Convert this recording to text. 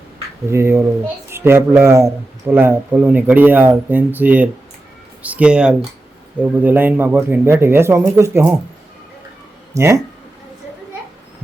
પછી ઓલું સ્ટેપલર, પેલુની ઘડિયાળ, પેન્સિલ, સ્કેલ, એવું બધું લાઈનમાં ગોઠવીને બેઠી. વેસવા મૂક્યું કે હું? હે?